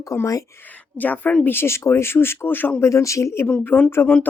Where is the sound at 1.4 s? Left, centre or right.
Left.